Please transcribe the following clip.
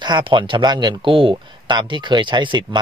ค่าผ่อนชำระเงินกู้ตามที่เคยใช้สิทธิ์มา